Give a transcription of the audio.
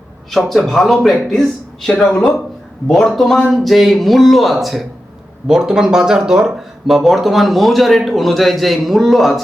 সবচেয়ে ভালো প্র্যাকটিস সেটা হলো বর্তমান যেই মূল্য আছে, বর্তমান বাজার দর বা বর্তমান মৌজা রেট অনুযায়ী যেই মূল্য আছে।